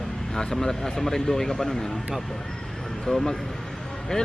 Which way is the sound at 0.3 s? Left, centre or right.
Centre.